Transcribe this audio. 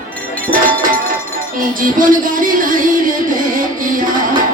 জীবন গাড়ি নাই রে বেকিয়া।